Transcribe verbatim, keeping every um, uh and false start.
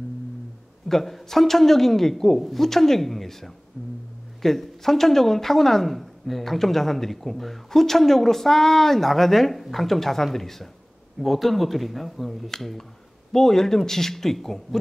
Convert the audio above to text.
그러니까 선천적인 게 있고 후천적인 게 있어요. 음. 그러니까 선천적으로는 타고난 네. 강점 자산들이 있고 네. 후천적으로 쌓아 나가야 될 강점 자산들이 있어요. 뭐 어떤 것들이 있나요? 그걸 예시로. 뭐 예를 들면 지식도 있고.